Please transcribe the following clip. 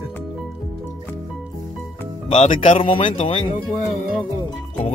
Bájate el carro un momento, ven. No puedo, loco. ¿Cómo?